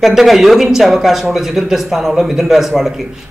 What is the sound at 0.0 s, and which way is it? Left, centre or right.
Speech, centre.